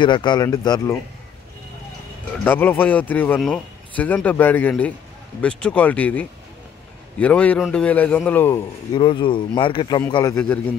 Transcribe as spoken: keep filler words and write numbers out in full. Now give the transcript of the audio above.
రకాలండి ధరలు. Double five three one Syngenta Byadgi అండి, best quality ఇది. ఇరవై రెండు వేల ఐదు వందలు ఈరోజు మార్కెట్లో అమ్మకాలు అయితే జరిగింది.